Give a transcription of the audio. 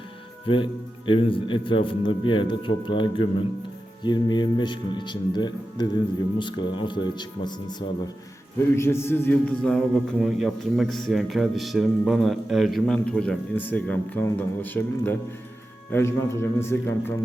Ve evinizin etrafında bir yerde toprağa gömün. 20-25 gün içinde dediğiniz gibi muskaların ortaya çıkmasını sağlar. Ve ücretsiz yıldızname bakımı yaptırmak isteyen kardeşlerim bana Ercüment Hocam Instagram kanalından ulaşabilirler. Ercüment Hocam Instagram kanalından.